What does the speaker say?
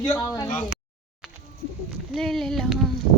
લે લે લા.